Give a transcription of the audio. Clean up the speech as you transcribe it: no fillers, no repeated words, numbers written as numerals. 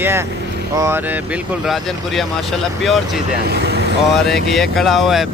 है और बिल्कुल राजनपुरिया माशाल्लाह प्योर चीज़ें हैं। और एक ये खड़ा हुआ है।